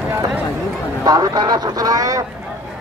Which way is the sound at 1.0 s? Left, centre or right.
Right.